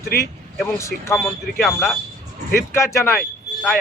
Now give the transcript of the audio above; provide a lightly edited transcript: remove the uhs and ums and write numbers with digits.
এবং শিক্ষামন্ত্রীকে আমরা ধিক্কার জানাই। তাই।